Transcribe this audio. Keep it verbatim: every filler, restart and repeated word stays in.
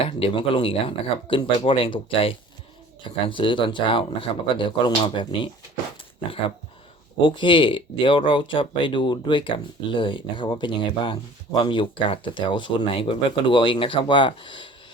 เดี๋ยวมันก็ลงอีกแล้วนะครับ ขึ้นไปเพราะแรงตกใจ จากการซื้อตอนเช้านะครับ แล้วก็เดี๋ยวก็ลงมาแบบนี้ นะครับ โอเค เดี๋ยวเราจะไปดูด้วยกันเลยนะครับ ว่าเป็นยังไงบ้าง ว่ามีโอกาสแถวโซนไหนเพื่อนๆก็ดูเอาเองนะครับว่า